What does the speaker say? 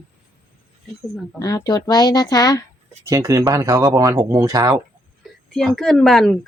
เที่ยงคืนบ้านเขา เอาจดไว้นะคะ เที่ยงคืนบ้านเขาก็ประมาณ6 โมงเช้า เที่ยงคืนบ้าน